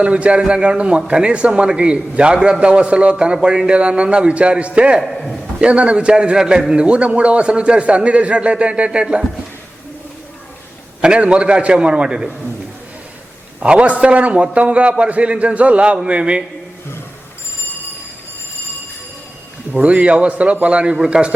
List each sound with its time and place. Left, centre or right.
0.0 s a man's voice: right
5.0 s a man's voice: centre
5.5 s a man's voice: right
11.0 s a man's voice: right
13.6 s a man's voice: right
19.7 s a man's voice: right